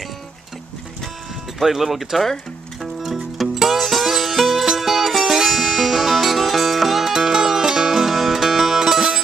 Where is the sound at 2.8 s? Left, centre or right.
Centre.